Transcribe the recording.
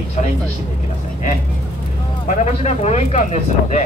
チャレンジしてみてくださいね。またこちら5年間ですので。